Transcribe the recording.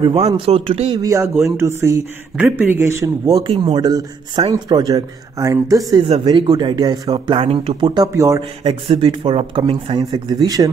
Everyone, so today we are going to see drip irrigation working model science project, and this is a very good idea if you are planning to put up your exhibit for upcoming science exhibition.